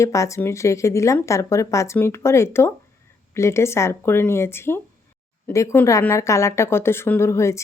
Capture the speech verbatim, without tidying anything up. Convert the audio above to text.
পাঁচ মিনিট রেখে দিলাম। তারপরে পাঁচ মিনিট পরে তো প্লেটে সার্ভ করে নিয়েছি। দেখুন রান্নার কালারটা কত সুন্দর হয়েছে।